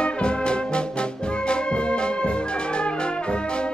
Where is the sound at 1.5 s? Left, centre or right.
Left.